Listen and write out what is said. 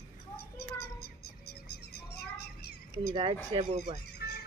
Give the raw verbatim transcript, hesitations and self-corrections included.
ગાય છે બહુ.